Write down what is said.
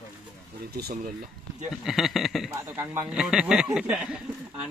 Itu semrellah. Pak tukang mangun.